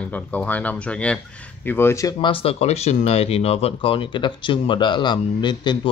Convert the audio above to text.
Toàn cầu 2 năm cho anh em. Thì với chiếc Master Collection này thì nó vẫn có những cái đặc trưng mà đã làm nên tên tuổi.